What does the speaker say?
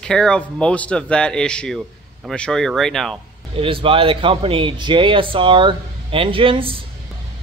Care of most of that issue. I'm going to show you right now. It is by the company JSR Engines.